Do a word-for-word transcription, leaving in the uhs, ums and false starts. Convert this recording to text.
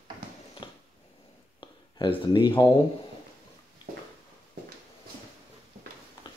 Has the knee hole.